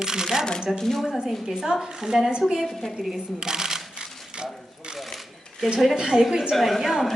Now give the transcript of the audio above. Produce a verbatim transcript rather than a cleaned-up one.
먼저 김용훈 선생님께서 간단한 소개 부탁드리겠습니다. 네, 저희가 다 알고 있지만요.